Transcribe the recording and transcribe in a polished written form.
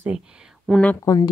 De una condición.